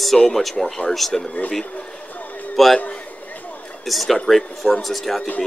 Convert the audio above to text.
So much more harsh than the movie, but this has got great performances. Kathy.